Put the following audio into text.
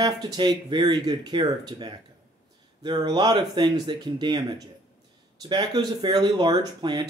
Have to take very good care of tobacco. There are a lot of things that can damage it. Tobacco is a fairly large plant.